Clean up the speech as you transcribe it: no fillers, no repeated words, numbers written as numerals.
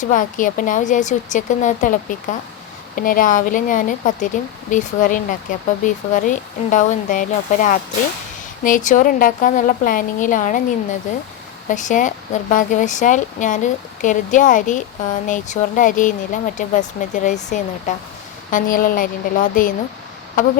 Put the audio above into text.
ബാക്കി. അപ്പോൾ ഞാൻ വിചാരിച്ചു ഉച്ചയ്ക്ക് എന്നാൽ തിളപ്പിക്കാം. പിന്നെ രാവിലെ ഞാൻ പത്തിരിയും ബീഫ് കറി ഉണ്ടാക്കി. അപ്പോൾ ബീഫ് കറി ഉണ്ടാവും എന്തായാലും. അപ്പോൾ രാത്രി നെയ്ച്ചോറ് ഉണ്ടാക്കാമെന്നുള്ള പ്ലാനിങ്ങിലാണ് നിന്നത്. പക്ഷേ നിർഭാഗ്യവശാൽ ഞാൻ കരുതിയ അരി നെയ്ച്ചോറിന്റെ അരി ആയിരുന്നില്ല, മറ്റേ ബസ്മതി റൈസ് ആയിരുന്നു കേട്ടോ. ആ നീളമുള്ള അരി ഉണ്ടല്ലോ, അതായിരുന്നു. അപ്പോൾ.